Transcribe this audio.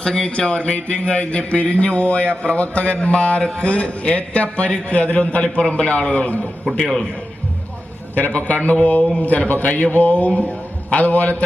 പ്രസംഗിച്ചവർ meeting കഴിഞ്ഞ് പിരിഞ്ഞുപോയ പ്രവർത്തകന്മാർക്ക് ഏറ്റ പരുക്ക്, അതിലും തളിപ്പറമ്പിലെ ആളുകളുണ്ട്, കുട്ടികളുണ്ട്. ചിലപ്പോൾ കണ്ണു പോവും, ചിലപ്പോൾ കയ്യ് പോവും. അതുപോലെ.